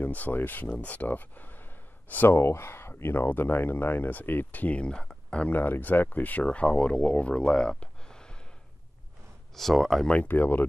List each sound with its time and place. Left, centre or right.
0.0 s speech: left
2.3 s speech: left; by 5.5 s centre
5.5 s speech: left
9.6 s speech: centre
10.1 s speech: left